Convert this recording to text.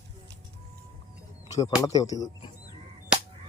പള്ളത്തെ ഒത്തിയത്.